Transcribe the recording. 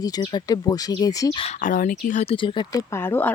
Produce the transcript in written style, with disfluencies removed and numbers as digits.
ইঁচড় কাটতে বসে গেছি। আর অনেকেই হয়তো ইঁচড় কাটতে পারো আর।